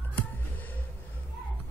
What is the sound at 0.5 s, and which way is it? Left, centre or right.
Music, left.